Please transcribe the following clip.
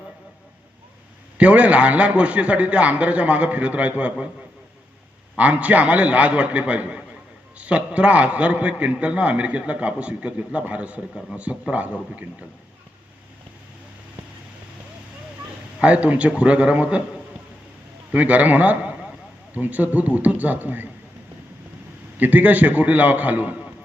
केवळ लहान लहान गोष्टीसाठी त्या आमदाराच्या मागं फिरत राहतोय आपण. आमची आम्हाला लाज वाटली पाहिजे. 17,000 रुपये क्विंटलनं अमेरिकेतला कापूस विकत घेतला भारत सरकारनं, 17,000 रुपये क्विंटल. हाय, तुमचे खुरं गरम होतं, तुम्ही गरम होणार, तुमचं दूध उतूच जात नाही. किती काय शेकोटी लावा खालून.